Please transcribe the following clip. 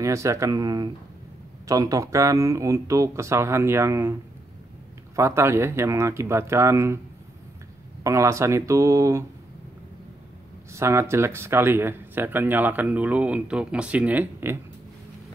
Saya akan contohkan untuk kesalahan yang fatal ya, yang mengakibatkan pengelasan itu sangat jelek sekali ya. Saya akan nyalakan dulu untuk mesinnya ya.